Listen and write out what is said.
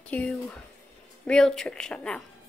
Do real trick shot now.